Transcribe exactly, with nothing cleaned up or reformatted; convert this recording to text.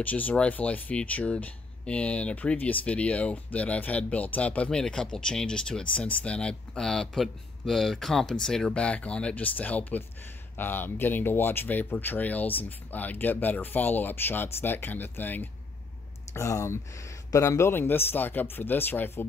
Which is a rifle I featured in a previous video that I've had built up. I've made a couple changes to it since then. I uh, put the compensator back on it just to help with um, getting to watch vapor trails and uh, get better follow-up shots, that kind of thing. Um, but I'm building this stock up for this rifle.